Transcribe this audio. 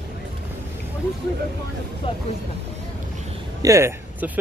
What is river kind of like Brisbane? Yeah, it's a